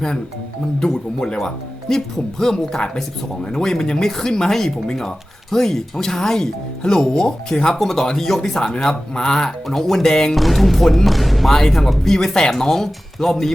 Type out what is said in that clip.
นั่นมันดูดผมหมดเลยว่ะ นี่ผมเพิ่มโอกาสไป 12 แล้วนะเว้ย มันยังไม่ขึ้นมาให้ผมเองเหรอ เฮ้ย น้องชาย ฮัลโหล โอเคครับ ก็มาต่อกันที่ยกที่3นะครับ มา น้องอ้วนแดง น้องทุ่งผล มาไอ้ทางแบบพี่ไว้แสบน้อง รอบนี้